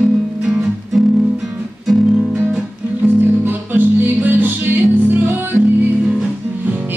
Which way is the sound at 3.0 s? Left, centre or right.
Right.